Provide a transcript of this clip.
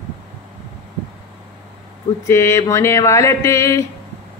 പൂച്ചേ മോനെ വാലട്ട്.